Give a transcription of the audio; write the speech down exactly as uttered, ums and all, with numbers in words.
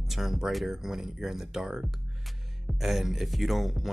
Turn brighter when you're in the dark. And if you don't want